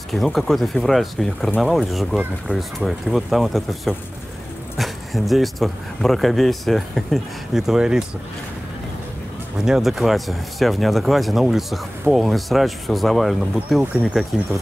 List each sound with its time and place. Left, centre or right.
0.1 s speech: centre
7.6 s speech: centre
9.7 s speech: centre